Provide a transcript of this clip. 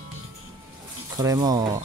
これも。